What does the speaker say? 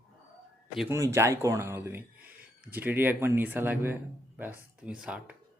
যে কোনো যাই করো না কেন তুমি, যেটারই একবার নেশা লাগবে, ব্যাস তুমি 60।